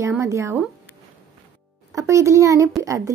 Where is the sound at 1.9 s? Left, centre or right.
Right.